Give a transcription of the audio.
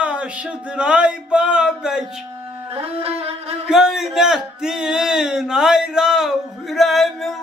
Başıdır ay Babək. Göynətdin ay Rauf, ürəyimin.